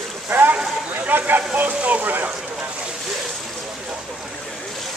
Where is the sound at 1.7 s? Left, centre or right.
Right.